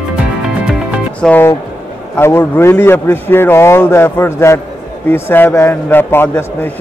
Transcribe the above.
So I would really appreciate all the efforts that PSAB and Park Destination